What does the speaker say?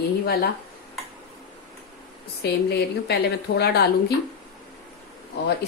यही वाला सेम ले रही हूँ, पहले मैं थोड़ा डालूंगी और।